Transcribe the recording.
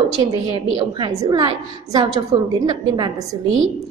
Trên vỉa hè bị ông Hải giữ lại, giao cho phường đến lập biên bản và xử lý.